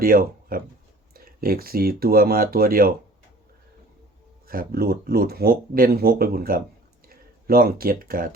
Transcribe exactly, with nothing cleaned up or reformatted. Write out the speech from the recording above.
เดียวครับ เลขสี่ตัวมาตัวเดียว ครับหลุดหลุดหกเด่นหกไปพุ่นครับ ล่องเจ็ดกะ